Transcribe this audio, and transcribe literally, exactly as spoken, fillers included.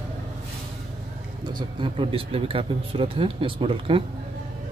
देख सकते हैं आप लोग, डिस्प्ले भी काफ़ी खूबसूरत है इस मॉडल का।